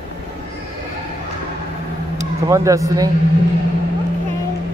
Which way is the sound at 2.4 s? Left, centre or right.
Centre.